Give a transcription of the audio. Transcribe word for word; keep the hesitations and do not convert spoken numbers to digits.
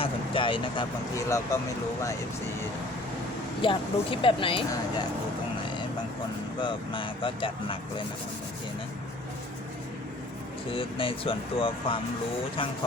าสนใจนะครับ บางทีเราก็ไม่รู้ว่า FC อยากดูคลิปแบบไหน อ่าอยากดูตรงไหน บางคนก็มาก็จัดหนักเลยนะครับบางทีนะ คือในส่วนตัวความรู้ช่างท